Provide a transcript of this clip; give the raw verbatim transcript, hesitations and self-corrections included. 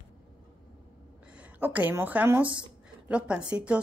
Ok, mojamos los pancitos.